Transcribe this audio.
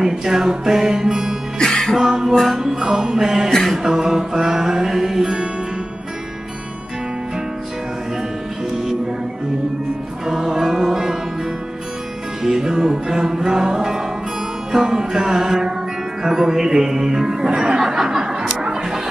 เจ้าเป็น ความหวังของแม่ต่อไป ใช่เพียงดินทอง ที่ลูกรำร้องต้องการคาร์โบไฮเดรต